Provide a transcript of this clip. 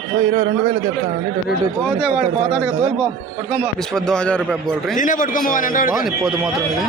So 22,000 చెప్తానండి. 22,000. 20 2000 రూపాయలు బోల్. బాగుంది పోతు మాత్రం ఇది.